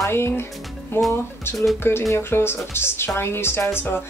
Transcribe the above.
Trying more to look good in your clothes, or just trying new styles, or